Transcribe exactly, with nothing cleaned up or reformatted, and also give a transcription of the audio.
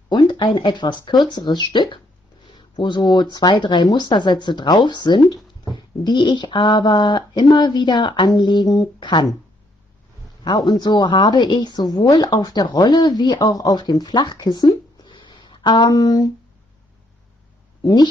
Und ein etwas kürzeres Stück, wo so zwei, drei Mustersätze drauf sind, die ich aber immer wieder anlegen kann. Ja, und so habe ich sowohl auf der Rolle wie auch auf dem Flachkissen ähm, nicht